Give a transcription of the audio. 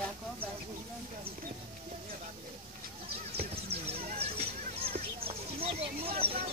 Dakò, bye.